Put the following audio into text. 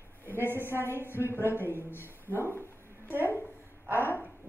Necessary three proteins, no? Are.